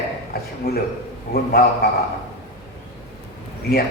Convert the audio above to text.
अशी मुलं बघून मला फार आनंद. मी.